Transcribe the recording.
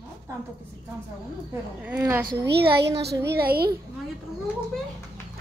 No tanto que se cansa uno, pero... La subida, hay una subida ahí. No hay otro rumbo, ve.